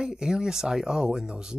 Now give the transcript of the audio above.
Alias IO in those